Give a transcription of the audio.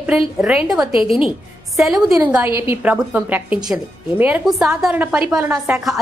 April 2వ తేదీని సెలవు దినంగా ఏపీ ప్రభుత్వం ప్రకటించింది. ఈ మేరకు సాధారణ పరిపాలనా శాఖ